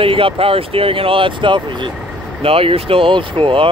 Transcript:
You got power steering and all that stuff? No, you're still old school, huh?